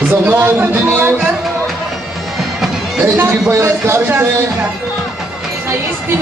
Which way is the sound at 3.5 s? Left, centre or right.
Right.